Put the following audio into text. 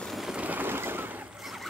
(no speech)